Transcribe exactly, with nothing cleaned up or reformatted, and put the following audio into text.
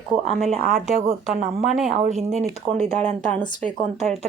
ಆಮೇಲೆ ಆದ್ಯಾಗೂ ತನ್ನ ಅಮ್ಮನೇ ಅವಳ ಹಿಂದೆ ನಿಂತ್ಕೊಂಡಿದ್ದಾಳೆ ಅಂತ ಅನಿಸ್ಬೇಕು ಅಂತ ಹೇಳ್ತಾರೆ.